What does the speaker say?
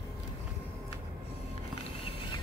(no speech)